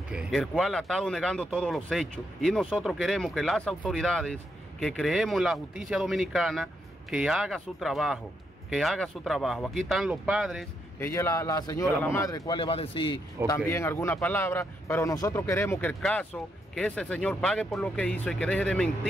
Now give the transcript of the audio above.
El cual ha estado negando todos los hechos. Y nosotros queremos que las autoridades que creemos en la justicia dominicana, que haga su trabajo, que haga su trabajo. Aquí están los padres, ella es la señora, la madre, cual le va a decir también alguna palabra, pero nosotros queremos que el caso, que ese señor pague por lo que hizo y que deje de mentir.